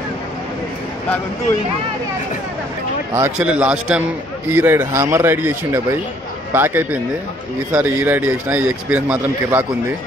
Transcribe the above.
నా గొంతు పోయింది. Actually last time ఈ ride hammer ride చేసిండే భయ్, ప్యాక్ అయిపోయింది. ఈసారి ఈ రైడ్ చేసిన ఈ ఎక్స్పీరియన్స్ మాత్రం కిర్రాకుంది.